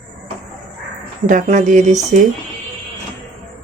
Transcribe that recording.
ঢাকনা দিয়ে দিচ্ছি।